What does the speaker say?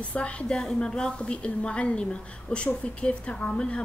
صح، دائما راقبي المعلمة وشوفي كيف تعاملها.